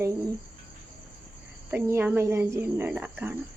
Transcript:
ഇനി അപ്പം ഇനി ആ മൈലാഞ്ചി ഇടാൻ കാണാം.